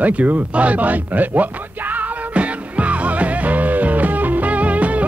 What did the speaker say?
Thank you. Bye-bye. Hey, what?